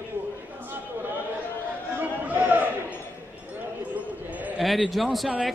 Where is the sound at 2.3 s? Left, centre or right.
Right.